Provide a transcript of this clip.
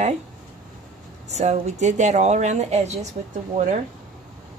Okay, so we did that all around the edges with the water.